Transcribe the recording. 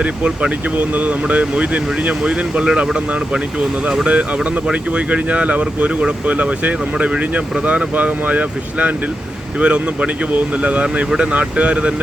ഇപ്പോൾ പണിക്ക് പോകുന്നത് നമ്മുടെ മൊയ്തീൻ, വിഴിഞ്ഞം മൊയ്തീൻ പള്ളിയുടെ അവിടെ നിന്നാണ് പണിക്ക് പോകുന്നത്. അവിടെ നിന്ന് പണിക്ക് പോയി കഴിഞ്ഞാൽ അവർക്ക് ഒരു കുഴപ്പമില്ല. പക്ഷേ നമ്മുടെ വിഴിഞ്ഞം പ്രധാന ഭാഗമായ ഫിഷ്ലാൻഡിൽ ഇവരൊന്നും പണിക്ക് പോകുന്നില്ല. കാരണം ഇവിടെ നാട്ടുകാർ തന്നെ